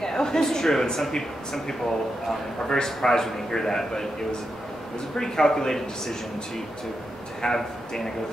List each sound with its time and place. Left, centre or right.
0.0 s a woman's voice: centre
5.1 s speech: left
7.4 s a man's voice: centre